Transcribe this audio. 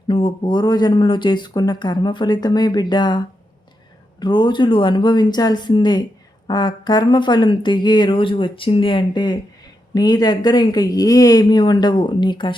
నువ్వు పూర్వజన్మలో చేసుకున్న కర్మ ఫలితమే బిడ్డా. రోజులు అనుభవించాల్సిందే. ఆ కర్మఫలం తెగే రోజు వచ్చింది అంటే నీ దగ్గర ఇంకా ఏమీ ఉండవు. నీ కష్ట.